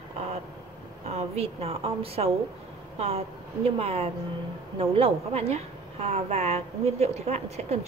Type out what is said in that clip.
Vịt nó om sấu, nhưng mà nấu lẩu các bạn nhé. Và nguyên liệu thì các bạn sẽ cần.